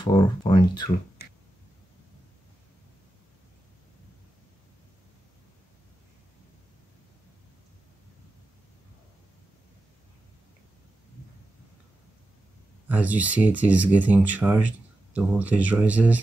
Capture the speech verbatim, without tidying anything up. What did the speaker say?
four point two. As you see, it is getting charged, the voltage rises.